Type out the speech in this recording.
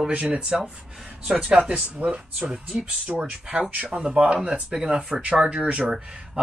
Television itself. So it's got this little sort of deep storage pouch on the bottom that's big enough for chargers or